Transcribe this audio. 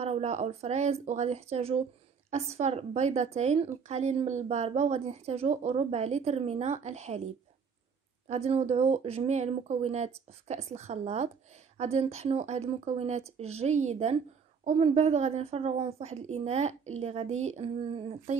الفراوله او الفريز، وغادي نحتاجو أصفر بيضتين، القليل من الباربه، وغادي نحتاجو ربع لتر من الحليب. غادي نوضعوا جميع المكونات في كأس الخلاط، غادي نطحنوا هاد المكونات جيدا، ومن بعد غادي نفرغوهم في واحد الإناء اللي غادي نطيب.